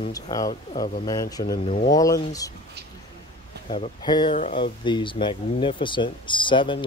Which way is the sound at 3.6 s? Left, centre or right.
Centre.